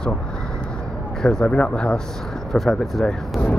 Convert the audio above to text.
Because I've been out of the house for a fair bit today.